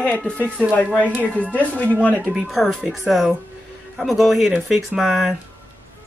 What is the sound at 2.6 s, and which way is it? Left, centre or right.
Speech, centre.